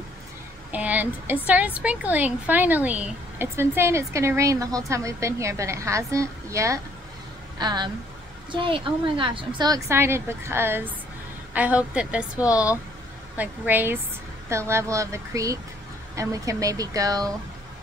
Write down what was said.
And it started sprinkling, finally. It's been saying it's gonna rain the whole time we've been here, but it hasn't yet. Yay, oh my gosh, I'm so excited because I hope that this will like raise the level of the creek and we can maybe go.